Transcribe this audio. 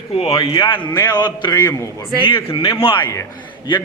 Кого я не отримував, їх немає.